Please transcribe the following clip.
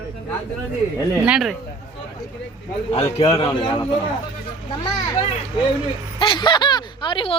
ನಡ್ರಿ. ಅಲ್ಲಿ ಕೇಳ್ರಿ ಅವ್ನಿಗೆ ಏನಂತ. ಅವ್ರಿಗೆ.